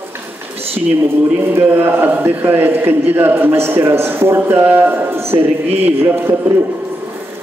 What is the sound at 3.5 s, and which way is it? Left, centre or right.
A man's voice, right.